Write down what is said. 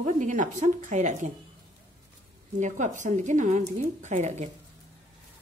Dake apsan kae ra·gen. Iako apsan dake anga dake kae ra·gen.